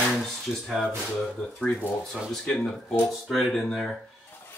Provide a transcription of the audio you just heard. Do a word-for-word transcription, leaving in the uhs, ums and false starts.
Irons just have the, the three bolts, so I'm just getting the bolts threaded in there.